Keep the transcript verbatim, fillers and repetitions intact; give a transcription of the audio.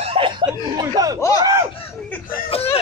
Ó!